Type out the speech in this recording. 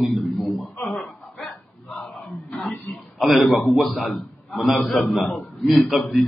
Ni nabi ɲumanw ma. Ala yɛrɛ ko a ko wasal man arsalna min qabli.